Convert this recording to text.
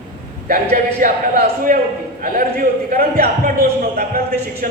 त्यांच्याविषयी आपल्याला असूया होती, अलर्जी होती, कारण ते आपला दोष नव्हता, आपल्याला ते शिक्षण.